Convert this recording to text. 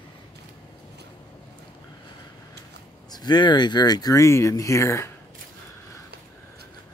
It's very, very green in here.